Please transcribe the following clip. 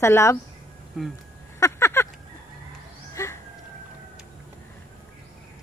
Sa lab?